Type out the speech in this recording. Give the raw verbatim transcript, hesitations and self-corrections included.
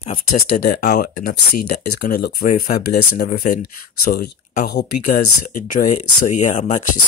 I've tested it out and I've seen that it's gonna look very fabulous and everything. So I hope you guys enjoy it. So yeah, I'm actually